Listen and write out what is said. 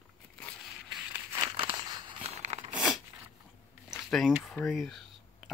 Stain free.